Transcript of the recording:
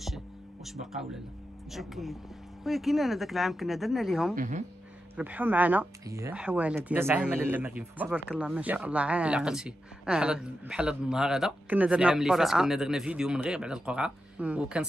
واش باقا ولا لا ان شاء الله. أكيد خويا، كاين أنا ذاك العام كنا درنا ليهم، ربحوا معنا حواله ديال داز عام لاله مريم في تبارك الله ما شاء الله عام. الا عقلتي بحال هذا النهار هذا كنا درنا العام اللي فات كنا درنا فيديو من غير بعد القرعة وكان.